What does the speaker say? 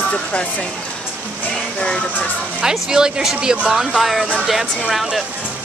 Depressing. Very depressing. I just feel like there should be a bonfire and them dancing around it.